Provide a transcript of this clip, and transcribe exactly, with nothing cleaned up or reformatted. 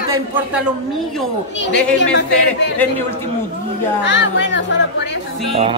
Te importa lo mío. Déjenme ser, es mi último día. Ah, bueno, solo por eso. Sí.